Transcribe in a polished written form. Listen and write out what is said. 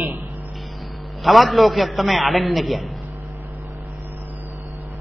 තවත් ලෝකයක් තමයි අඩනින්න කියන්නේ.